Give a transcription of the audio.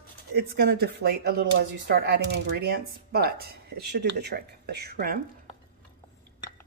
It's gonna deflate a little as you start adding ingredients, but it should do the trick. The shrimp.